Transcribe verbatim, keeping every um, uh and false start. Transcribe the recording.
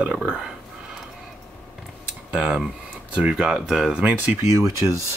That over. Um, so we've got the, the main C P U, which is